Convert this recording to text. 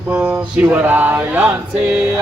शिवरायांचे.